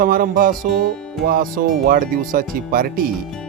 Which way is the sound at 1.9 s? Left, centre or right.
Right.